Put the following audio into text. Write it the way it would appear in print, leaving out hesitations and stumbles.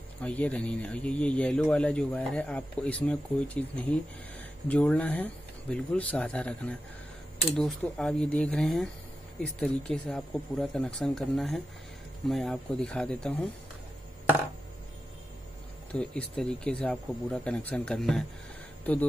और ये रनिंग है। और ये येलो वाला जो वायर है आपको इसमें कोई चीज़ नहीं जोड़ना है, बिल्कुल सादा रखना है। तो दोस्तों आप ये देख रहे हैं, इस तरीके से आपको पूरा कनेक्शन करना है। मैं आपको दिखा देता हूँ। तो इस तरीके से आपको पूरा कनेक्शन करना है। तो।